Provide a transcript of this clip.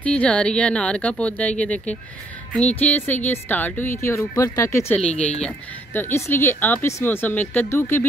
जा रही है। अनार का पौधा है, ये देखें नीचे से ये स्टार्ट हुई थी और ऊपर तक चली गई है। तो इसलिए आप इस मौसम में कद्दू के भी।